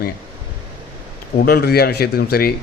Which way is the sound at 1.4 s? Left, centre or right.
Left.